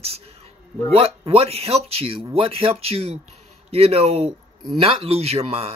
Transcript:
What helped you? What helped you, you know, not lose your mind?